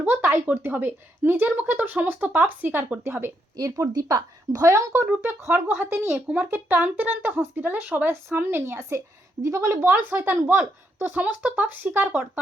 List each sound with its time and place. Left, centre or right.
0.0 s speech: right
3.6 s speech: right
4.6 s speech: right
4.9 s speech: right
9.4 s a woman's voice: right
9.8 s speech: right